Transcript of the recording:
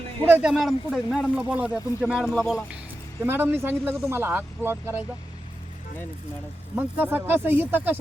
कुठे त्या मॅडम? कुठे? मॅडमला बोला, त्या तुमच्या मॅडमला बोला. ते मॅडमनी सांगितलं का तुम्हाला हा प्लॉट करायचा? नाही मॅडम. मग कसं कसं इथं कशा?